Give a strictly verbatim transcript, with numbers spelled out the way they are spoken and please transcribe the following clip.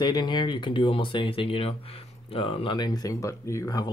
Eight in here, you can do almost anything, you know. Uh, not anything, but you have a